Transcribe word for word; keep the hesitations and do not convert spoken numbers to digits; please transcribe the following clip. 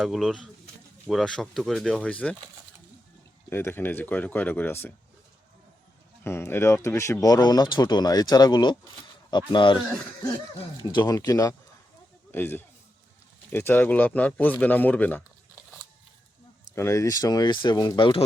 চারাগুলোর গোড়া শক্ত করে দেওয়া হয়েছে। এই দেখেন, এই যে কয়টা কয়টা করে আছে। হুম, এটা অত বেশি বড় না, ছোট না। এই চারাগুলো আপনার যখন কিনা, এই যে এই চারাগুলো আপনার পচবে না, মরবে না, কারণ এই স্ট্রং হয়ে গেছে এবং উঠা।